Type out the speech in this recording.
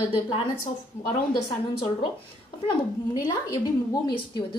The planets of around the சன்னு சொல்கிறோம். அப்புறம் நம்ம நிலா எப்படி பூமியை சுற்றி வருது.